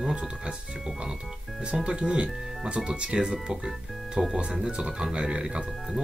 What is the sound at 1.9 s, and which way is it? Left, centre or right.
Speech, centre.